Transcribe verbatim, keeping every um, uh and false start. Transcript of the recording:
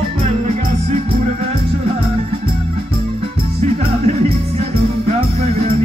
Bella che sicura per gelare, si dà delizia con un caffè.